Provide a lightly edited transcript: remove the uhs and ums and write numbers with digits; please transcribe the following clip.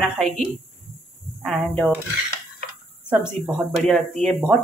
खाएगी। एंड सब्ज़ी बहुत बढ़िया लगती है, बहुत।